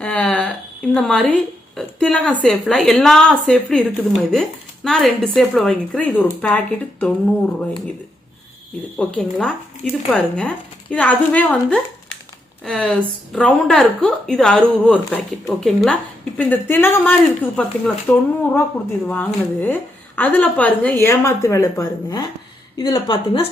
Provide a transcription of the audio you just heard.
இந்த மாதிரி திலகம் சேஃபில் எல்லா சேஃப்லையும் இருக்குதுமா. இது நான் 2 சேஃபில் வாங்கிக்கிறேன். இது ஒரு பேக்கெட்டு 90 ரூபாய்ங்க. இது ஓகேங்களா? இது பாருங்க, இது அதுவே வந்து ரவுண்டாக இருக்கும். இது 60 ரூபா ஒரு பேக்கெட். ஓகேங்களா? இப்போ இந்த திலகம் மாதிரி இருக்குது பார்த்தீங்களா, 90 ரூபா கொடுத்து இது வாங்கினது. அதில் பாருங்க, ஏமாத்து வேலை பாருங்க. இதில் பார்த்தீங்கன்னா.